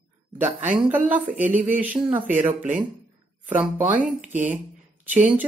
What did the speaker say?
The angle of elevation of aeroplane from point A changes.